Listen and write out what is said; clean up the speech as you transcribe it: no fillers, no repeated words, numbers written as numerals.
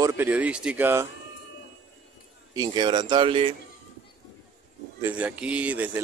Periodística inquebrantable desde aquí, desde